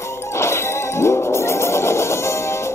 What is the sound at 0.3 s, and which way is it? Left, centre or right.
Music, left.